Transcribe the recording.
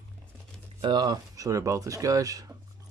Sorry about this, guys.